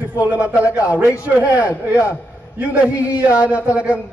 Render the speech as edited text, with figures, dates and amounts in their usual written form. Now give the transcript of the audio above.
Beautiful naman talaga. Raise your hand. Ayan. Yung nahihiya na talagang.